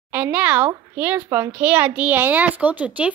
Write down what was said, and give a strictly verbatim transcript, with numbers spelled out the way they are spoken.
And now, here's from K R D N S Go to.